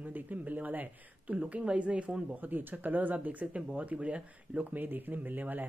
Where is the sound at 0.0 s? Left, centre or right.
Right.